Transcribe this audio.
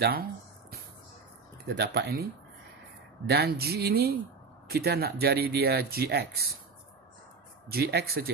Down. Kita dapat ini. Dan G ini kita nak jadi dia GX. GX saja.